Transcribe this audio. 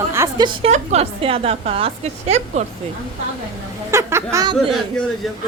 আজকে শেভ করছে আদাফা, আজকে শেভ করছে।